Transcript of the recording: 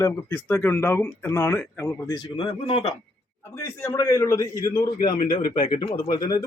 നമുക്ക് പിസ്തൊക്കെ ഉണ്ടാകും എന്നാണ് നമ്മൾ പ്രതീക്ഷിക്കുന്നത്. നമുക്ക് നോക്കാം. അപ്പോൾ ഗൈസ്, നമ്മുടെ കയ്യിലുള്ളത് 200 ഗ്രാമിന്റെ ഒരു പാക്കറ്റും അതുപോലെ തന്നെ ഇത്.